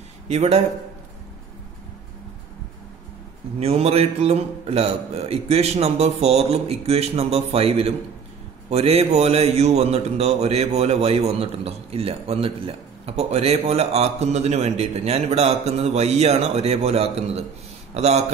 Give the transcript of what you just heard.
ഇവിടെ ന്യൂമറേറ്ററിലും അല്ല, equation number 4-ലും equation number 5-ലും ഒരേപോലെ യു വന്നിട്ടുണ്ടോ? ഒരേപോലെ വൈ വന്നിട്ടുണ്ടോ? ഇല്ല, വന്നിട്ടില്ല. അപ്പോൾ ഒരേപോലെ ആക്കുന്നതിന് വേണ്ടിയിട്ട് ഞാൻ ഇവിടെ ആക്കുന്നത് വൈ ആണ് ഒരേപോലെ ആക്കുന്നത്. അത്.